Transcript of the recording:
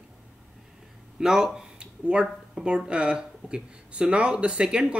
Now what about okay, so now the second